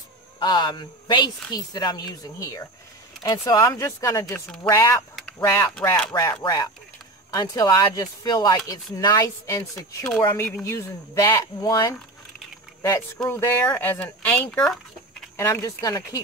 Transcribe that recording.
base piece that I'm using here. And so I'm just going to just wrap, wrap, wrap, wrap, wrap until I just feel like it's nice and secure. I'm even using that one, that screw there, as an anchor. And I'm just going to keep